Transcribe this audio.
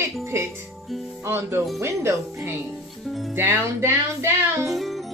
Pit, pit on the window pane. Down, down, down.